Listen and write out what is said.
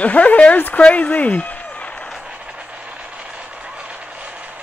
Her hair is crazy!